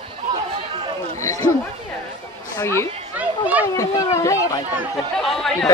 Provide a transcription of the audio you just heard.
How are you? Oh, hi, yeah, you're all right. Fine, thank you.